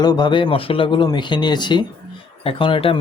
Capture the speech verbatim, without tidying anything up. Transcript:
ভালোভাবে মশলাগুলো মেখে নিয়েছি। এখন এটা।